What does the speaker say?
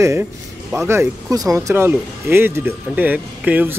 బాగా ఎక్కువ సంవత్సరాలు ఏజ్డ్ అంటే కేవ్స్.